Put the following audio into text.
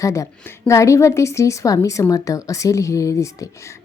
एखाद्या गाडीवरती श्री स्वामी समर्थ असे लिहिलेले दिसते.